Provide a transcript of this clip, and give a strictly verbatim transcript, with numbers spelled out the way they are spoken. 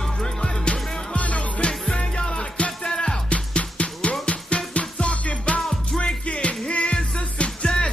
Man, Wino can't sing, y'all ought to cut that out. Since we're talking about drinking, here's a suggestion.